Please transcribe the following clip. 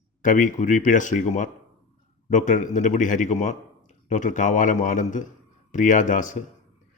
കവി Kureepuzha Sreekumar, doctor Nedumudi Harikumar, doctor Kavalam Anand, Priyadas.